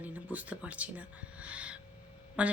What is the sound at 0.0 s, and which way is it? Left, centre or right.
Speech, centre.